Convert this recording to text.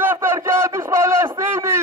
Ελευθεριά της Παλαιστίνης!